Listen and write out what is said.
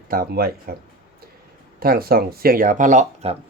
ตามไว้ครับ ทางช่องเสี่ยงยาพาเลาะครับ